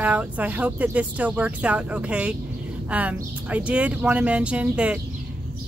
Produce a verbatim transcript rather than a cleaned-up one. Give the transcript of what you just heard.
Out, so I hope that this still works out okay. Um, I did want to mention that.